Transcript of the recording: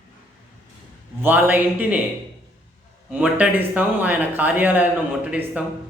వాళ్ళ ఇంటిని ముట్టడిస్తాం, ఆయన కార్యాలయాలను ముట్టడిస్తాం.